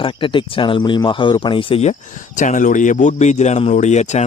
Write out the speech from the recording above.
Tractor Tech channel மூலியமாக விற்பனை செய்ய சேனலுடைய போட் பேஜில் நம்மளுடைய சேனல்.